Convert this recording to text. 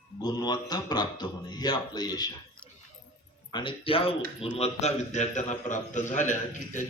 गुणवत्ता प्राप्त होणे हे आपलं यश आहे. आणि त्या गुणवत्ता विद्यार्थ्यांना प्राप्त झाल्या की.